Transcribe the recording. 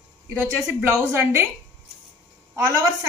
ఇది వచ్చేసి బ్లౌజ్ అండి. All over.